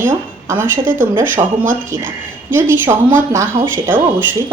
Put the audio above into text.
আমার সাথে তোমরা সহমত কিনা। যদি সহমত না হও সেটাও অবশ্যই।